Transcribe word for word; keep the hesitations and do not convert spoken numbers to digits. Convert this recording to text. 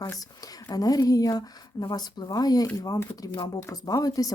Якась енергія на вас впливає, і вам потрібно або позбавитися,